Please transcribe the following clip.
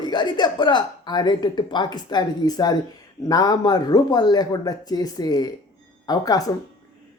కానీ దెబ్బరా అనేటట్టు పాకిస్తాన్కి ఈసారి నామ రూపాలు లేకుండా చేసే అవకాశం.